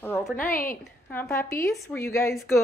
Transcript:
Or overnight. Huh, puppies? Were you guys good?